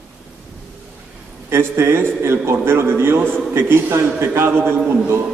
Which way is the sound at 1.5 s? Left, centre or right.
Right.